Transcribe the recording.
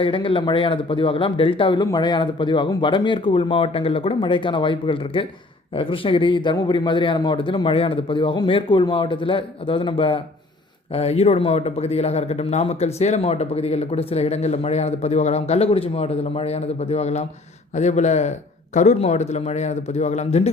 இடங்களில் மழையானது பதிவாகலாம். டெல்டாவிலும் மழையானது பதிவாகும். வடமேற்கு உள் மாவட்டங்களில் கூட மழைக்கான வாய்ப்புகள் இருக்குது. கிருஷ்ணகிரி, தருமபுரி மாதிரியான மாவட்டத்திலும் மழையானது பதிவாகும். மேற்கு உள் மாவட்டத்தில், அதாவது நம்ம ஈரோடு மாவட்ட பகுதிகளாக இருக்கட்டும், நாமக்கல், சேலம் மாவட்ட பகுதிகளில் கூட சில இடங்களில் மழையானது பதிவாகலாம். கள்ளக்குறிச்சி மாவட்டத்தில் மழையானது பதிவாகலாம். அதே போல் கரூர் மாவட்டத்தில் மழையானது பதிவாகலாம். திண்டுக்கல்.